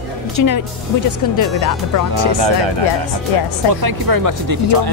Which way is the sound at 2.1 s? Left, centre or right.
Right.